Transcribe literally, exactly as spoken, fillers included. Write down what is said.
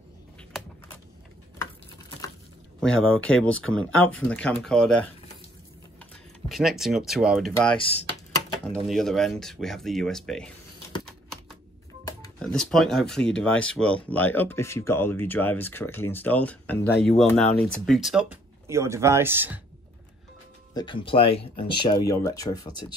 We have our cables coming out from the camcorder, connecting up to our device, and on the other end we have the U S B. At this point, hopefully your device will light up if you've got all of your drivers correctly installed. And now you will now need to boot up your device that can play and show your retro footage.